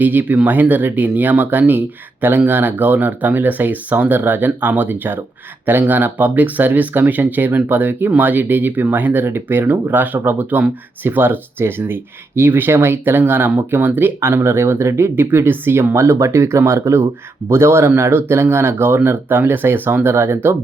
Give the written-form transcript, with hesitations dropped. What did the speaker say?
DGP Mahender Reddy నియామకాన్ని Telangana governor Tamilisai Soundararajan ఆమోదించారు. Telangana public service commission chairman పదవికి మాజీ డీజీపీ మహేందర్ రెడ్డి పేరును రాష్ట్ర ప్రభుత్వం సిఫారసు చేసింది. ఈ విషయమై తెలంగాణ ముఖ్యమంత్రి అనుముల రేవంత్ రెడ్డి, డిప్యూటీ సీఎం మల్లు భట్టి విక్రమార్కలు బుధవారం నాడు తెలంగాణ గవర్నర్ తమిళసై సౌందరరాజన్తో